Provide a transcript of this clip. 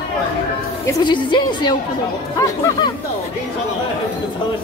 Я смотрю, здесь я упаду.